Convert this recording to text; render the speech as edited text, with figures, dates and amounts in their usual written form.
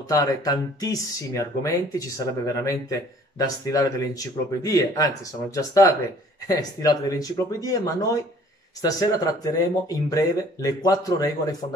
Tantissimi argomenti, ci sarebbe veramente da stilare delle enciclopedie, anzi sono già state stilate delle enciclopedie, ma noi stasera tratteremo in breve le quattro regole fondamentali.